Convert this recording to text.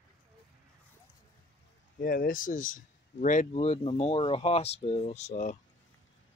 Yeah, this is Redwood Memorial Hospital, so.